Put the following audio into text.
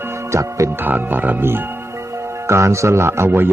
จัดเป็นทานบารมี การสละอวัย